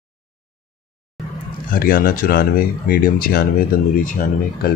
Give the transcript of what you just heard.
Haryana 94, medium 96, tandoori 96, कल।